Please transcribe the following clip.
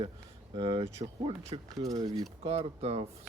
Чохольчик, віп-карта.